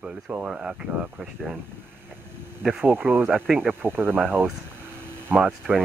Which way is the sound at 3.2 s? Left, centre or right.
Centre.